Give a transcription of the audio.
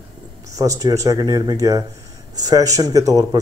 First year, second year में गया है, फैशन के तौर पर।